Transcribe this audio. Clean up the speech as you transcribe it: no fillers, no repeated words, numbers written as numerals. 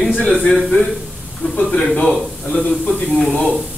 இன்சில சேர்த்து 32 அல்லது 33.